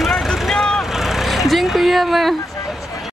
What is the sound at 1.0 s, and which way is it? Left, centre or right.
Speech, centre.